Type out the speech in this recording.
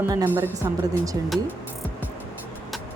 ఉన్న నెంబర్కి సంప్రదించండి.